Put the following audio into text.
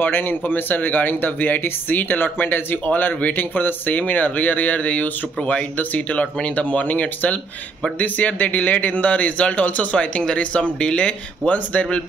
Important information regarding the VIT seat allotment, as you all are waiting for the same. In earlier year they used to provide the seat allotment in the morning itself, but this year they delayed in the result also, so I think there is some delay. Once there will